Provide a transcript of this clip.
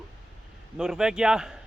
Norwegia.